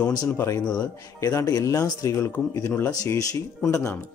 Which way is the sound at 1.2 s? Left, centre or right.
Left.